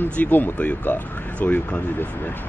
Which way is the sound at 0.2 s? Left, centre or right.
Left.